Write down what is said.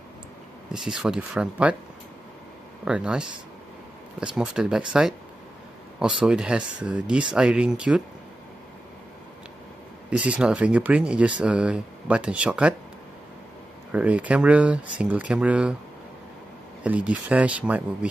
This is for the front part. Very nice. Let's move to the back side. Also, it has this iRingg cute. This is not a fingerprint, it's just a button shortcut. Rear camera, single camera, LED flash, mic will be